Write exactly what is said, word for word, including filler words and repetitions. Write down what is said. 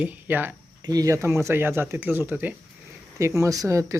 या ही जी आता म्हस आहे या जातीतलंच होतं ते. ते एक म्हस ते.